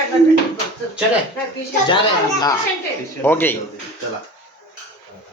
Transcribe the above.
चले जा रहे हैं. हाँ, ओके. चला.